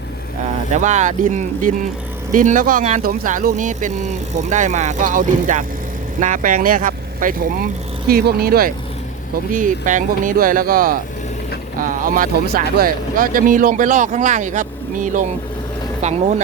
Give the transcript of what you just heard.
แต่ว่าดินแล้วก็งานถมสระลูกนี้เป็นผมได้มาก็เอาดินจากนาแปลงเนี้ยครับ ไปถมที่พวกนี้ด้วย ถมที่แปลงพวกนี้ด้วยแล้วก็ เอามาถมสระด้วย ก็จะมีลงไปลอกข้างล่างอีกครับ มีลง ฝั่งนู้น